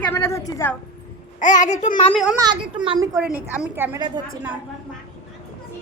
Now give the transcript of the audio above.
Camera ধরছি, যাও। এই আগে একটু মামি, ও মা, আগে একটু মামি করে নিক, আমি ক্যামেরা ধরছি না।